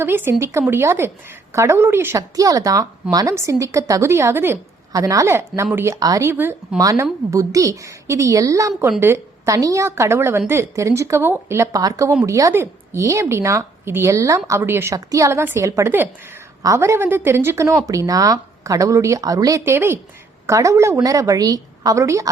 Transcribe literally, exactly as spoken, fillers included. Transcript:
சிந்திக்க முடியாது. கடவுளுடைய சக்தியால தான் மனம் சிந்திக்க தகுதியாகுது. அதனால நம்முடைய அறிவு, மனம், புத்தி இது எல்லாம் கொண்டு தனியா கடவுளை வந்து தெரிஞ்சுக்கவோ இல்ல பார்க்கவோ முடியாது. ஏன் அப்படின்னா இது எல்லாம் அவருடைய சக்தியால தான் செயல்படுது. அவரை வந்து தெரிஞ்சுக்கணும் அப்படின்னா கடவுளுடைய அருளே தேவை. கடவுளை உணர வழி அவருடைய.